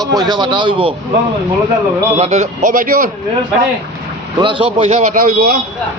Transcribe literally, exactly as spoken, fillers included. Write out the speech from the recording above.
পয়সা বাটা হইব। তোমরা তো- ও বাইদেউ, তোমরা সব পয়সা বাটা হইব।